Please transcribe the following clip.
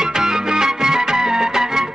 (no speech)